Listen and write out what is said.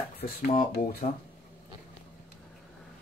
For Smartwater.